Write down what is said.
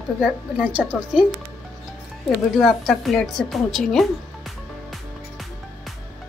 गणेश चतुर्थी। ये वीडियो आप तक लेट से पहुँचेंगे।